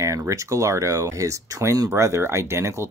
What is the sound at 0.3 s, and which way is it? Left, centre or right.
Speech, right.